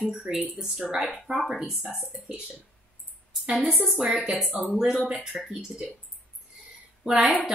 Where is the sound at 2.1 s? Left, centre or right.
Right.